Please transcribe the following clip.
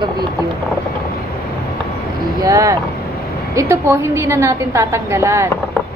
Video. Ayan. Ito po, hindi na natin tatanggalan.